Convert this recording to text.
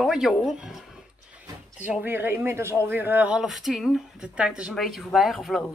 Oh joh. Het is alweer, inmiddels alweer 9:30. De tijd is een beetje voorbij gevlogen.